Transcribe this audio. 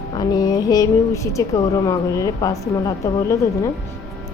आणि हे मी उशीचे कवरं मागवलेले 5, तुम्हाला आता बोलत होते ना.